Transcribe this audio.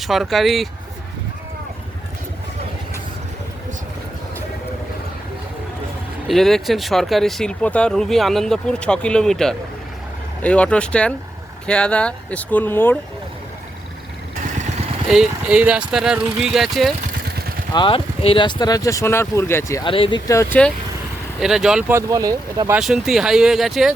সরকারি, এই যে দেখছেন সরকারি শিল্পতা, রুবি আনন্দপুর 6 কিলোমিটার। এই auto stand, Kheyada school মোড়। এই রাস্তাটা রুবি গেছে, আর এই রাস্তাটা হচ্ছে সোনারপুর গেছে। আর এই দিকটা হচ্ছে, এটা জলপথ বলে, এটা বাসন্তী হাইওয়ে গেছে।